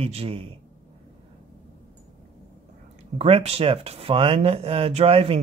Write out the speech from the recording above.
Gripshift, fun driving